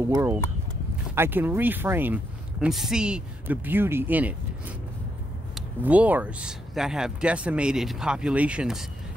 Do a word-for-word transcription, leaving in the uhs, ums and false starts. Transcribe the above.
World. I can reframe and see the beauty in it. Wars that have decimated populations.